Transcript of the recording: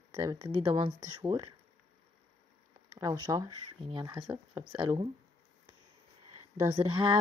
بتدي ضمان 6 شهور أو شهر، يعني على حسب، فبتسألوهم. Does it have